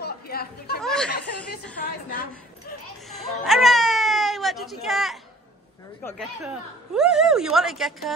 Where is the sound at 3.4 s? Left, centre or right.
Centre.